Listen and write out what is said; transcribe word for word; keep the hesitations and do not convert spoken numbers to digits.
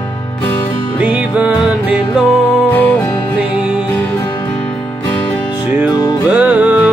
Leaving me lonely. Silver.